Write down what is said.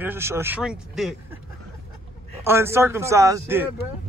A shrinked dick. Uncircumcised dick.